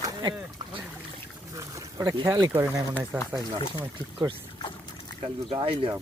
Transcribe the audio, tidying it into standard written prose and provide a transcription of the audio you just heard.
ওটা খেয়ালই করে নাই মনে হয় চাচা, সে সময় ঠিক করছে। কালকে গাইলাম।